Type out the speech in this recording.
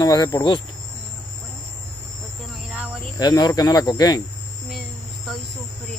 No va a ser por gusto. No, pues, porque mira, ahorita es mejor que no la coquen. Me estoy sufriendo.